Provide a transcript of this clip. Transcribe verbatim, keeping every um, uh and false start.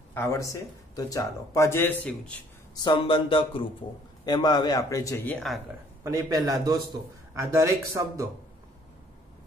આવડશે? તો ચાલો, પઝેસિવ, સંબંધક રૂપો, એમાં હવે આપણે જઈએ આગળ. પણ એ પહેલા દોસ્તો, આ દરેક શબ્દો.